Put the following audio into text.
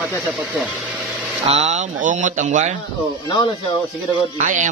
Patya sa patya. Ah, muungot ang wire. Oh, ano lang siya, oh, sige na. Ay.